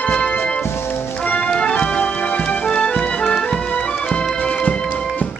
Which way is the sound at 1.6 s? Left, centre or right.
Left.